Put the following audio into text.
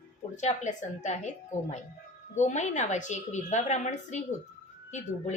पुढचे आपल्या संत आहेत गोमाई. गोमाई नावाची एक विधवा ब्राह्मण स्त्री होती. ती दुबळी.